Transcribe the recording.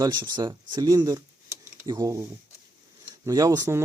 Далі все. Циліндр і голову. Ну, я в основному.